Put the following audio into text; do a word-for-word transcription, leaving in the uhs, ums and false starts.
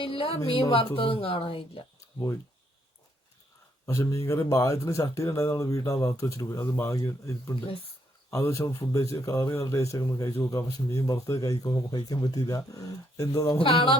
ഇല്ല, മീൻ വറുത്തതും കാണാനില്ല. പോയി. പക്ഷെ മീൻകറി ഭാഗ്യത്തിന് ചട്ടിയിലുണ്ടായിരുന്നു. നമ്മൾ വീട്ടിൽ വറുത്ത് വെച്ചിട്ട് പോയി. അത് ഭാഗ്യം ഇരിപ്പുണ്ട്. അത് വെച്ച് നമ്മൾ ഫുഡ് കഴിച്ച് കറി നല്ല ടേസ്റ്റ് ഒക്കെ നമ്മൾ കഴിച്ചു നോക്കാം. പക്ഷെ മീൻ വറുത്ത് കഴിക്കാൻ കഴിക്കാൻ പറ്റിയില്ല. എന്തോ നമുക്ക്. കാണാൻ.